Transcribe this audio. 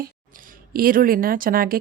ಈರುಳ್ಳಿನ ಚೆನ್ನಾಗಿ.